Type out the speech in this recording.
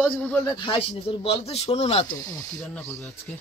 উল্টো খাইস না, তোর বলতে শোনো না তো। কি রান্না করবে আজকে?